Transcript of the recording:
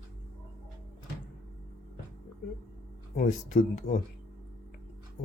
Ось тут.